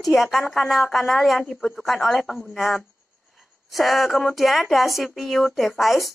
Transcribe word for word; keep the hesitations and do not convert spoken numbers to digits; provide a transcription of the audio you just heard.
Menyediakan kanal-kanal yang dibutuhkan oleh pengguna. Kemudian ada C P U device.